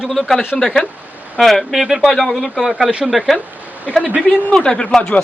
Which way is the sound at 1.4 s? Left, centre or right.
Centre.